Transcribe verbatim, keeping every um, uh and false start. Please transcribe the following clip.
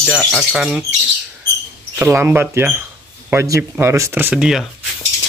Tidak akan terlambat ya, wajib harus tersedia.